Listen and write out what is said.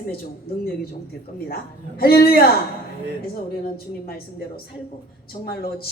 종, 능력의 종 될 겁니다. 할렐루야. 그래서 우리는 주님 말씀대로 살고 정말로.